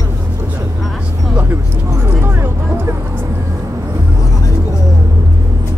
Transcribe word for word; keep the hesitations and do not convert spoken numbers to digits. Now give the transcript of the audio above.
아이고.